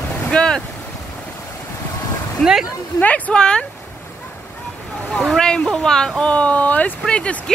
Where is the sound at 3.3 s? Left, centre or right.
Centre.